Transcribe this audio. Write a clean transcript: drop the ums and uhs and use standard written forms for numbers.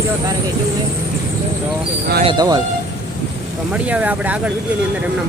તારે કઈ કેવું છે? તો હા, હે ધવલ. તો મળીએ હવે આપણે આગળ વિડીયોની અંદર. એમના.